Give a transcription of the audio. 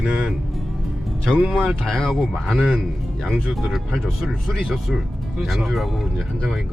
정말 다양하고 많은 양주들을 팔죠. 술이죠, 술. 그렇죠. 양주라고 이제 한정하긴.